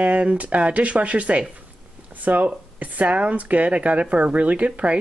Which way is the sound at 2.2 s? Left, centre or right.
Right.